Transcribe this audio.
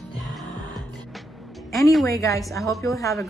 Anyway, guys, I hope you'll have a